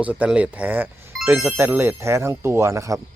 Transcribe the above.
สแตนเลสแท้ เป็นสแตนเลสแท้ทั้งตัวนะครับ